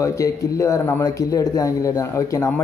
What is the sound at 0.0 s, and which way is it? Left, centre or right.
A man's voice, left.